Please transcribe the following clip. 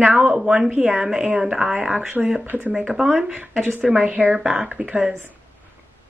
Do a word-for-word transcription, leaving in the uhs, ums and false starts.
Now one p m and I actually put some makeup on. I just threw my hair back because